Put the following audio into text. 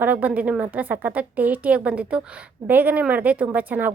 ಹೊರಗೆ ಬಂದಿದ್ದು ಮಾತ್ರ ಸಖತ್ತಾಗಿ ಟೇಸ್ಟಿಯಾಗಿ ಬಂದಿತ್ತು. ಬೇಗನೆ ಮಾಡಿದೆ, ತುಂಬ ಚೆನ್ನಾಗಿ.